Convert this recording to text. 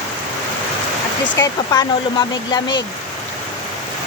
At least kahit papano lumamig-lamig.